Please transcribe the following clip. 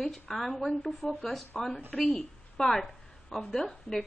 Which I am going to focus on tree part of the data.